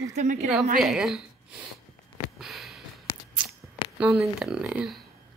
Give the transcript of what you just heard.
Usted me cree No mal. Friegue. No, no internet.